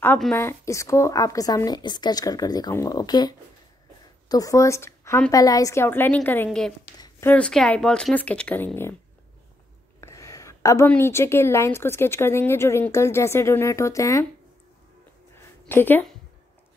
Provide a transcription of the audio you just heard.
अब मैं इसको आपके सामने स्केच कर कर दिखाऊंगा। ओके, तो फर्स्ट हम पहले आइज़ की आउटलाइनिंग करेंगे, फिर उसके आई बॉल्स में स्केच करेंगे। अब हम नीचे के लाइंस को स्केच कर देंगे जो रिंकल जैसे डोनेट होते हैं, ठीक है।